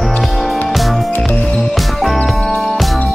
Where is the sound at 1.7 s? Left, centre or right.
Centre.